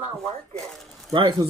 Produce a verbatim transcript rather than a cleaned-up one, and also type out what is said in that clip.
Not working. Right, because.